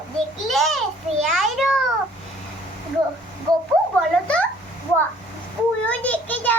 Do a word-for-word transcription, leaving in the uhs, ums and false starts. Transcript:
দেখলে সেয়াইরো। গপু, বলো তো, পুরো দেখে।